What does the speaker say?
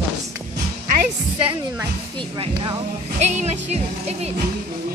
I have sand in my feet right now. Eh, in my shoes. Eh, wait.